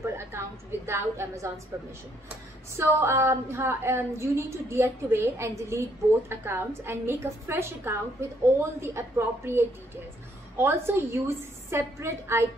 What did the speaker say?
Account without Amazon's permission. So you need to deactivate and delete both accounts and make a fresh account with all the appropriate details. Also use separate IP.